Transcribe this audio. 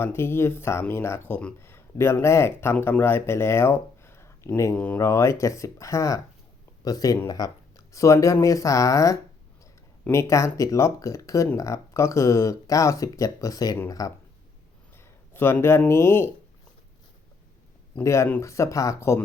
วันที่ 23 มีนาคม เดือนแรกทำกำไรไปแล้ว 175%นะครับ ส่วนเดือนเมษา มีการติดลบเกิดขึ้นนะครับ ก็คือ 97%นะครับ ส่วนเดือนนี้ เดือนพฤษภาคม